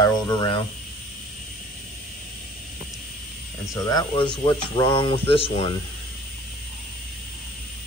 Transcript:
Spiraled around. And so that was what's wrong with this one.